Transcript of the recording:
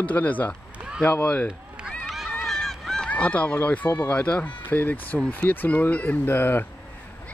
Und drin ist er. Jawohl. Hat er aber, glaube ich, Vorbereiter. Felix zum 4:0 in der